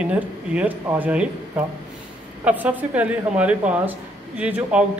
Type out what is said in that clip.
Inner ear आ जाएगा। अब सबसे पहले हमारे पास ये जो आउटर